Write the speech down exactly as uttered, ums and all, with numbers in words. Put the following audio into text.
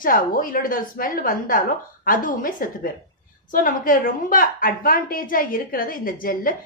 ஆவோ இல்லாட்டி ஸ்மெல் வந்தாலோ அதுவுமே செத்து போயிடும். ஸோ நமக்கு ரொம்ப அட்வான்டேஜாக இருக்கிறது இந்த ஜெல்லு.